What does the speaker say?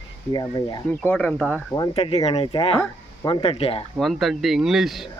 50. ఇంకోటర్ ఎంత? 130 కానీ అయితే 130. 130 English.